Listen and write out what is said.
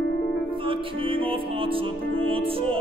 The King of Hearts abroad saw.